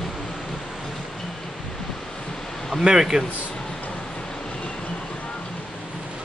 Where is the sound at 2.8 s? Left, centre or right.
Right.